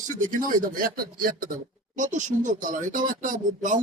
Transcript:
দেখে নাও, এই দেখো একটা একটা দেখো কত সুন্দর কালার, এটাও একটা ব্রাউন।